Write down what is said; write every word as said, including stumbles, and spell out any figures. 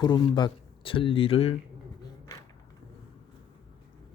푸른박 천리를.